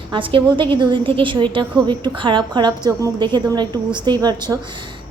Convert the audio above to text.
আজকে বলতে কি দুদিন থেকে শরীরটা খুব একটু খারাপ খারাপ, চোখ মুখ দেখে তোমরা একটু বুঝতেই পারছো।